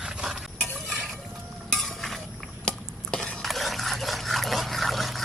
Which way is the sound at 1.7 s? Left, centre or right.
Centre.